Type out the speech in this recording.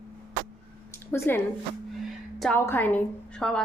বুঝলেন? চাও খাইনি সব।